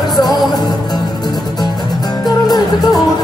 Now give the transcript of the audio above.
Zone. Gotta let the go.